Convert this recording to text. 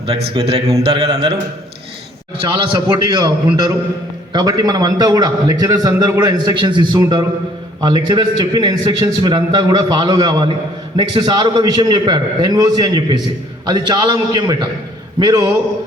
డ్రగ్స్కి వ్యతిరేకంగా ఉంటారు కదా అందరూ. చాలా సపోర్టివ్గా ఉంటారు. కాబట్టి మనం అంతా కూడా లెక్చరర్స్ అందరూ కూడా ఇన్స్ట్రక్షన్స్ ఇస్తూ ఉంటారు. ఆ లెక్చరర్స్ చెప్పిన ఇన్స్ట్రక్షన్స్ మీరు అంతా కూడా ఫాలో కావాలి. నెక్స్ట్ సార్ ఒక విషయం చెప్పాడు, ఎన్ఓసి అని చెప్పేసి, అది చాలా ముఖ్యం బేట. మీరు.